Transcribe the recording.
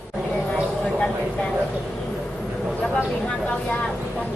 เป็นยังไงเกิดการเปลี่ยนแปลงอะไรเกิดขึ้น แล้วก็มีห้าเก้าย่างที่ท่าน